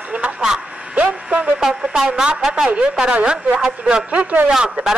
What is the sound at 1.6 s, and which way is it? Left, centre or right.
Speech, centre.